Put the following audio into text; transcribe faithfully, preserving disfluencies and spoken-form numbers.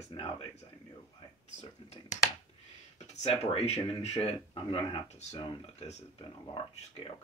Nowadays I knew why certain things happened. But the separation and shit, I'm gonna have to assume that this has been a large scale.